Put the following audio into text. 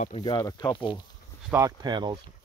Up and got a couple stock panels.